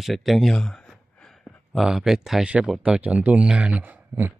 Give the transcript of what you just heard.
Sẽ chẳng do bé thái sẽ bộ tàu chọn tuôn na nó.